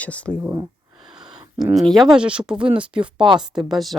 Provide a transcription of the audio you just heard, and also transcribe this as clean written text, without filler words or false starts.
Щасливою. Я вважаю, що повинно співпасти бажання.